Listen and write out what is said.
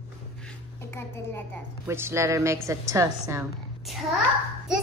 I got the letters. Which letter makes a T sound? T? This.